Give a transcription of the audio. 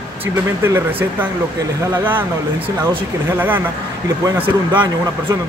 Simplemente le recetan lo que les da la gana o les dicen la dosis que les da la gana y le pueden hacer un daño a una persona.